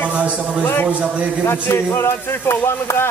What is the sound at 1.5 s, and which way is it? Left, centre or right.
Speech, left.